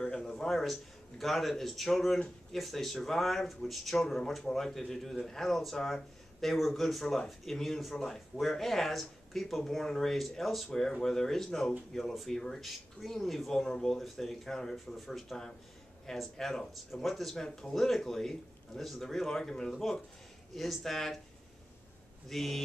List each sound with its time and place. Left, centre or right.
0.0 s a man's voice: centre
10.7 s speech: centre
22.3 s speech: centre